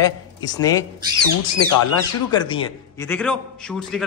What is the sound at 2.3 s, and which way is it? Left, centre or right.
A man's voice, centre.